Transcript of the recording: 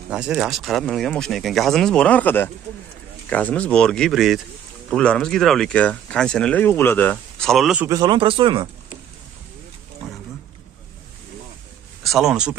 Nasib yaxshi qarab minilgan mashina ekan. Gazimiz bor orqada. Gazimiz bor, gibrid. Rullarimiz gidravlika, konditsionerlar yo'q bo'ladi. Salonlar super salon prostoymi? Mana bu. Saloni super.